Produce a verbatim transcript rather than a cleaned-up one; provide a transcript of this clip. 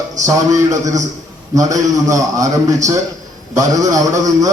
സ്വാമിയുടെ തിരു നടയിൽ നിന്ന് ആരംഭിച്ച് ഭരതൻ അവിടെ നിന്ന്.